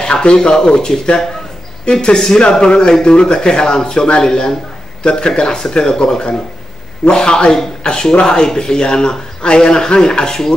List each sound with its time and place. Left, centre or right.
0.0 s speech: left